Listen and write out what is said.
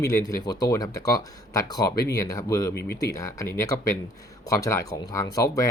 มีเลนส์ telephoto นะครับแต่ก็ตัดขอบได้เนียนนะครับเบลอมีมิตินะฮะอันนี้เนี่ยก็เป็นความฉลาดของทางซอฟต์แวร์